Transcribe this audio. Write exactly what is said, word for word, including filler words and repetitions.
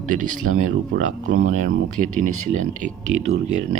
ইসলামের উপর আক্রমণের মুখে তিনি ছিলেন একটি দুর্গের ন্যায়।